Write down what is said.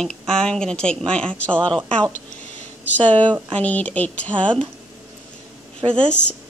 I'm going to take my axolotl out. So I need a tub for this.